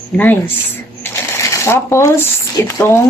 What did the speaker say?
Nice. Tapos, itong